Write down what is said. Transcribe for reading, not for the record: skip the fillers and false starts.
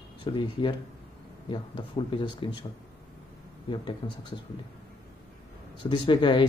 So the here, yeah, the full page screenshot we have taken successfully. So this way guys,